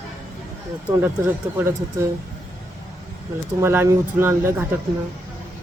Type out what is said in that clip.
तोंडात रक्त पडत होतं. मला तुम्हाला आम्ही उचलून आणलं घाटातनं.